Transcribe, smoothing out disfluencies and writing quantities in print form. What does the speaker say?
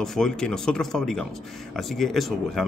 Foil que nosotros fabricamos. Así que eso, pues.